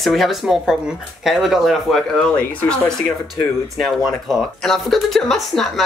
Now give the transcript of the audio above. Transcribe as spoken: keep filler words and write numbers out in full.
So we have a small problem. Kayla got let off work early, so we were supposed to get off at two. It's now one o'clock. And I forgot to turn my snap.